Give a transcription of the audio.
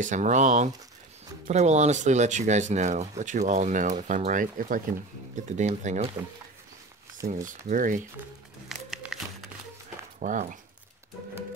I'm wrong, but I will honestly let you guys know, let you all know if I'm right, if I can get the damn thing open. This thing is very, wow.